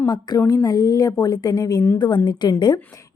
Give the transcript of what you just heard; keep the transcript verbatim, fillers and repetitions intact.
Macaroni നല്ല പോലെ തന്നെ വെന്ത് വന്നിട്ടുണ്ട്.